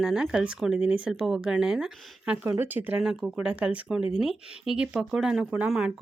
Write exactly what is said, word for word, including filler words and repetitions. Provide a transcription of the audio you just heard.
ಕಲಿಸ್ಕೊಂಡಿದ್ದೀನಿ. ಸ್ವಲ್ಪ ಒಗ್ಗರಣೆನ ಹಾಕ್ಕೊಂಡು ಚಿತ್ರಾನ್ನಕ್ಕೂ ಕೂಡ ಕಲಿಸ್ಕೊಂಡಿದ್ದೀನಿ. ಹೀಗೆ ಪಕೋಡನೂ ಕೂಡ ಮಾಡ್ಕೊ.